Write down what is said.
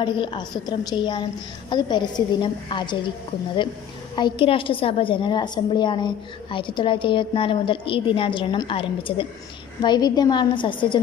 ആസൂത്രണം ചെയ്യാനും അത് പരിസ്ഥിതി ദിനം ആചരിക്കുന്നത്. ഐക്യരാഷ്ട്രസഭ ജനറൽ അസംബ്ലിയാണ് 1974 മുതൽ ഈ ദിനാചരണം ആരംഭിച്ചത്. വൈവിധ്യമാർന്ന സസ്യജന്തു.